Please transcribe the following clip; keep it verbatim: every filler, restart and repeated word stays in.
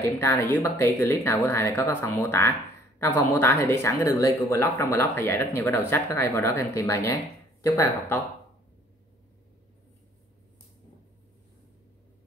Kiểm tra là dưới bất kỳ clip nào của thầy là có cái phần mô tả. Trong phần mô tả thì để sẵn cái đường link của blog, trong blog thầy dạy rất nhiều cái đầu sách, các em vào đó các em tìm bài nhé. Chúc các em học tốt.